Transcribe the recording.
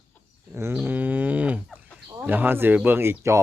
เดี๋ยวเฮาสิไปเบิ่งอีกจอบ